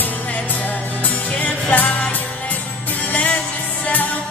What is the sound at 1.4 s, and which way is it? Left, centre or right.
Music, left.